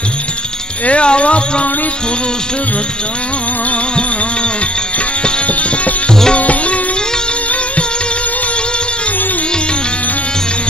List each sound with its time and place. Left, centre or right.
0.8 s speech: left
5.5 s music: left